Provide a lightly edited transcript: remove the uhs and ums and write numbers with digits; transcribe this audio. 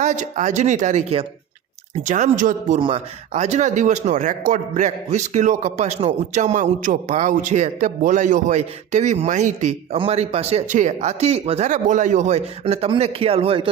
આજની તારીખે જામજોધપુરમાં આજના દિવસનો record break 20 kilo કપાસનો ઊંચામાં ઊંચો ભાવ છે તે બોલાયો હોય તેવી માહિતી અમારી પાસે છે. આથી વધારે બોલાયો હોય અને તમને ખ્યાલ હોય તો.